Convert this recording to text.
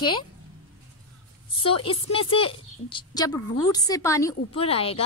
सो इसमें से जब रूट से पानी ऊपर आएगा।